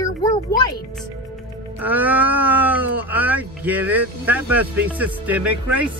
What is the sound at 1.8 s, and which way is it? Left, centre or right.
Speech, centre.